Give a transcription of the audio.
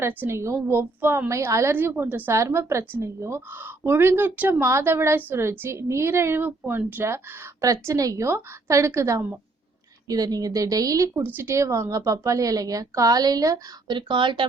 பிரச்சனையும், ஒவ்வாமை, அலர்ஜி போன்ற சரும பிரச்சனையும், ஒழுங்கற்ற மாதவிடாய் சுழற்சி, நீரிழிவு போன்ற பிரச்சனையும் தடுக்குதாமா. இதை நீங்கள் டெய்லி குடிச்சிட்டே வாங்க. பப்பாளி இலைங்க காலையில் ஒரு கால்.